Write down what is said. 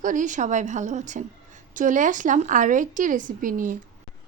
করি সবাই ভালো আছেন। চলে আসলাম আরও একটি রেসিপি নিয়ে।